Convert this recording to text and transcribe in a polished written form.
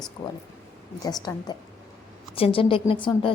చేసుకోవాలి, జస్ట్ అంతే. చిన్న చిన్న టెక్నిక్స్ ఉంటాయి.